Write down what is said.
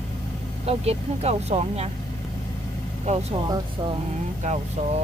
97คือ92เนี่ย92 92 92